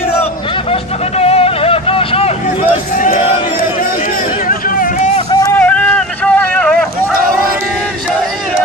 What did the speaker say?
كيفاش تخدم يا تاجر؟ كيفاش تخدم يا تاجر؟ قوانين جائرة، قوانين جائرة.